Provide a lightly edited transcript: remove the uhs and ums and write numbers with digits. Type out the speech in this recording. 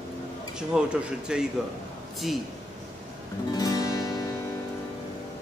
之后就是这一个 G。